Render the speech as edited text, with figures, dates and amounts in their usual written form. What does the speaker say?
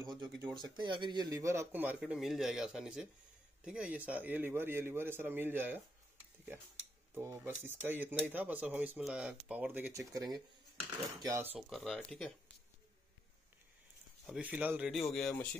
हो जो कि जोड़ सकते हैं, या फिर ये लीवर आपको मार्केट में मिल जाएगा आसानी से, ठीक है। ये लीवर, ये लीवर, ये सारा मिल जाएगा, ठीक है। तो बस इसका ही इतना ही था। बस अब हम इसमें पावर देके चेक करेंगे क्या शो कर रहा है, ठीक है। अभी फ़िलहाल रेडी हो गया है मशीन।